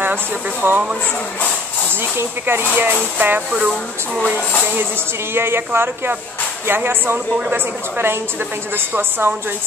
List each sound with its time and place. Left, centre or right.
0.0 s speech: right
2.1 s speech: right
2.7 s speech: right
5.3 s speech: right